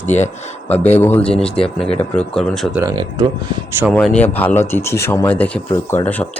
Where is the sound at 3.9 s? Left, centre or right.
Centre.